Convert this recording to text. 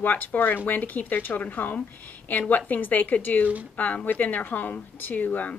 Watch for and when to keep their children home, and what things they could do within their home to